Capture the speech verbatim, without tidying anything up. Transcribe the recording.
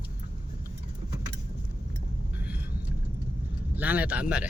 လမ်းလည်းတအမတ်တယ်။